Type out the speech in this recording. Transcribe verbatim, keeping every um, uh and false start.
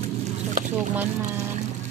โชคๆมันๆ